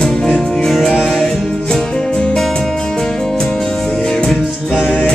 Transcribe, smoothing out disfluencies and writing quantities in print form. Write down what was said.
In your eyes, there is light.